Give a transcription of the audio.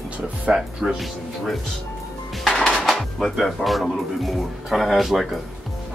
Until the fat drizzles and drips. Let that burn a little bit more. Kind of has like a